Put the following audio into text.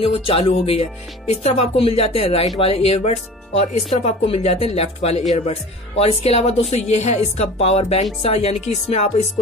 वो चालू हो गई है। इस तरफ आपको मिल जाते हैं राइट वाले ईयरबड्स और इस तरफ आपको मिल जाते हैं लेफ्ट वाले ईयरबड्स। और इसके अलावा दोस्तों ये है इसका पावर बैंक सा, यानी कि इसमें आप इसको